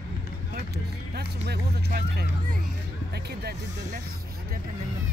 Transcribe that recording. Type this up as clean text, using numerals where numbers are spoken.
Hopeless. That's where all the tries came. That kid that did the left step and then the